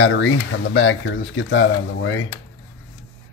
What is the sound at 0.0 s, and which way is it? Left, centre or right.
Speech, left.